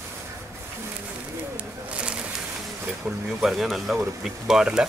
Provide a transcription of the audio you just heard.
அப்படியே full view பாருங்கள். நல்லா ஒரு பிக் பார்டரில்.